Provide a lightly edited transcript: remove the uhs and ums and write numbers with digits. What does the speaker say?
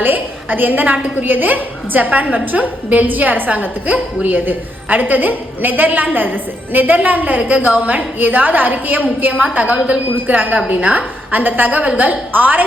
அது எந்த நாட்டுக்குரியது? ஜப்பான் மற்றும் பெல்ஜிய அரசாங்கத்துக்கு உரியது. அடுத்தது நெதர்லாந்து அரசு. நெதர்லாந்துல இருக்க கவர்மெண்ட் ஏதாவது அறிக்கையை முக்கியமா தகவல்கள் கொடுக்குறாங்க அப்படின்னா அந்த தகவல்கள்